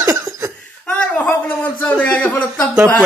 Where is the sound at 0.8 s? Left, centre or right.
Centre.